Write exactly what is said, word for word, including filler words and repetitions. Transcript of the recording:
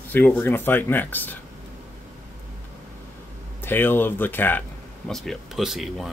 See what we're gonna fight next. Tail of the cat. Must be a pussy one.